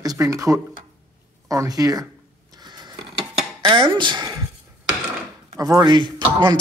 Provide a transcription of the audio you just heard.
is being put on here. And I've already put one